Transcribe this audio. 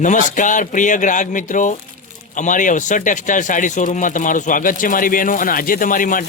નમસ્કાર પ્રિય ગ્રાહક મિત્રો, અમારી અવસર ટેક્સટાઇલ સાડી શોરૂમમાં તમારું સ્વાગત છે મારી બહેનો. અને આજે તમારી માટે